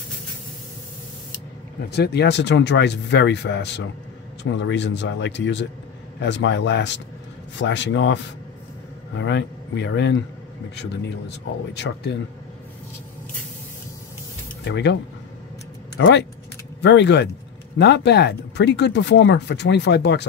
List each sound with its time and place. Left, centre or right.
1.9 s speech: left
14.6 s speech: left
16.0 s speech: left